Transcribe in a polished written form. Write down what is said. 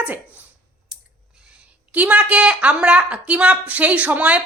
আছে? কিমা সেই সময়।